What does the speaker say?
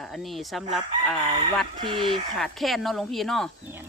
อันนี้สำหรับวัดที่ขาดแคลนเนาะหลวงพี่เนาะ แม่น